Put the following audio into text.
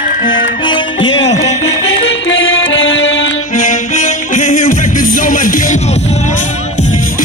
Yeah. Hit records on my demo.